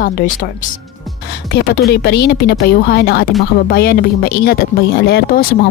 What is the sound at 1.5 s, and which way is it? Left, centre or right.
Speech, left.